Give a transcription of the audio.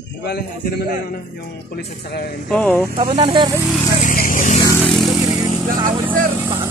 Bale, andyan naman na yung, ano, yung pulis at saka Oo. Papunta na, sir. Sir.